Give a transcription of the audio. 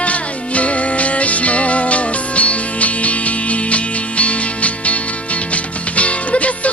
Nježnosti. Gde su